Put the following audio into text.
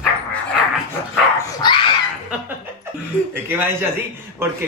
Es que me ha dicho así, porque